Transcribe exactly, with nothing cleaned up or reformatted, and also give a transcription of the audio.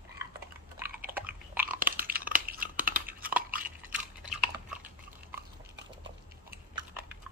(no speech)